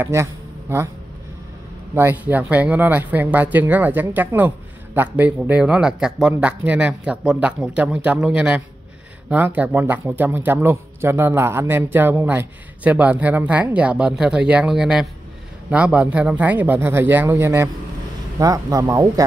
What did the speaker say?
Nha. Đó. Đây dàn khoen của nó này, khoen ba chân rất là trắng trắng luôn. Đặc biệt một điều nó là carbon đặc nha anh em, carbon đặc 100% luôn nha anh em. Đó, carbon đặc 100% luôn, cho nên là anh em chơi môn này sẽ bền theo năm tháng và bền theo thời gian luôn nha anh em. Nó bền theo năm tháng và bền theo thời gian luôn nha anh em. Đó là mẫu.